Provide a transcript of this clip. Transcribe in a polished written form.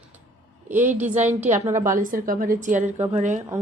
এই ডিজাইনটি আপনারা বালিশের কাভারে, চেয়ারের কাভারে।